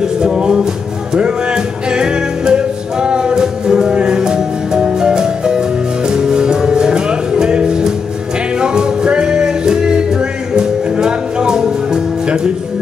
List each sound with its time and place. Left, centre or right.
0.0 s music: centre